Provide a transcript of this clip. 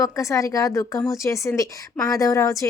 ఒక్కసారిగా దుఃఖం వచ్చేసింది. మాధవరావు.